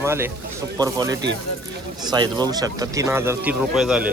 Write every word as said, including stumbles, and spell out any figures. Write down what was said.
माल आहे, super quality, size बघू शकता. तीन हजार तीन रुपये झाले.